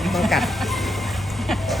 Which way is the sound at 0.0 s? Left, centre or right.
Centre.